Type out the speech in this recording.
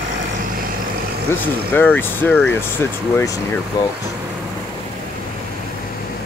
This is a very serious situation here, folks.